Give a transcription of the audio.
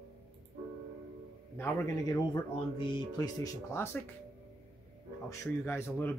Now we're going to get over on the PlayStation Classic. I'll show you guys a little